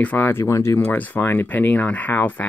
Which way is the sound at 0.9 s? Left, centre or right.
Left.